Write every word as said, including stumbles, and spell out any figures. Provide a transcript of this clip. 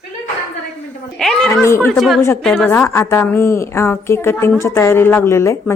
आणि इथं बघू शकताय बघा, आता आम्ही केक कटिंगच्या तयारीला लागलेलो आहे.